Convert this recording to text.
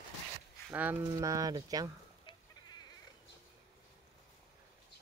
まんまるちゃん。